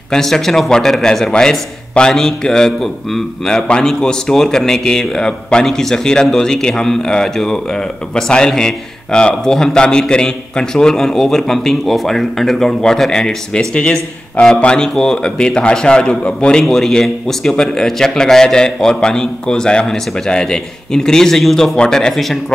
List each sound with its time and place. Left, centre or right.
0.1 s speech: centre
16.6 s speech: centre